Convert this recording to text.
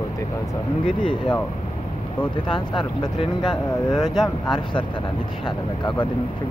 ውጤት አንጻር? እንግዲህ ያው በውጤት አንጻር በ training ደረጃም አሪፍ ሰርተናል። የተሻለ በቃ ጓደኞቹ።